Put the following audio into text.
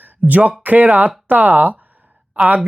যক্ষের আত্মা।